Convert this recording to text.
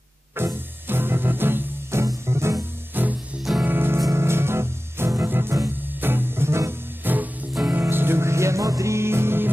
Vzduch je modrý.